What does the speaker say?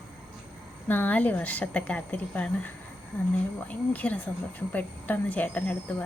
4 വർഷത്തെ കാത്തിരിപ്പാണ്. അന്നേരം ഭയങ്കര സന്തോഷം. പെട്ടെന്ന് ചേട്ടനടുത്ത്.